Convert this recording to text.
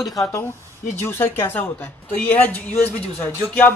दिखाता हूँ ये जूसर कैसा होता है। तो ये है USB juicer, जो कि आप